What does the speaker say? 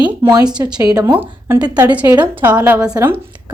Moisture చేయడము అంటే తడి చేయడం చాలా అవసరం.